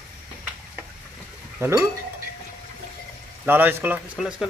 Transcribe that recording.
लालू ला ला इसको ला, इसको ला, इसको।